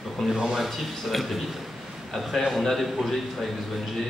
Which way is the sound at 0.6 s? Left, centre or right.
Centre.